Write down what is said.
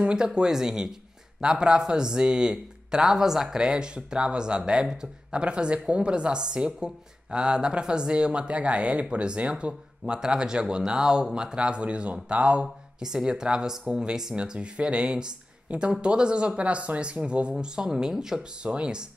Muita coisa, Henrique. Dá para fazer travas a crédito, travas a débito, dá para fazer compras a seco, dá para fazer uma THL, por exemplo, uma trava diagonal, uma trava horizontal, que seria travas com vencimentos diferentes. Então, todas as operações que envolvam somente opções,